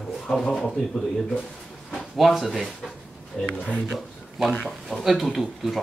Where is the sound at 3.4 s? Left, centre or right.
Centre.